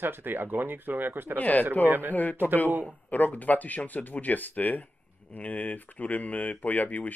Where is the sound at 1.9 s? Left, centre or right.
Right.